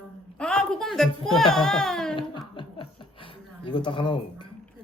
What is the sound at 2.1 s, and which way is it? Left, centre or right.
Chuckle, centre.